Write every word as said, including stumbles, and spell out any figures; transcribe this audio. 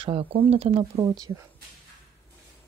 Большая комната напротив.